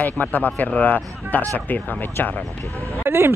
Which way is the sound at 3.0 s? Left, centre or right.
Right.